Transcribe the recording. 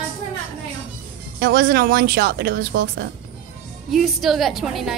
It wasn't a one shot, but it was worth it. You still got 29.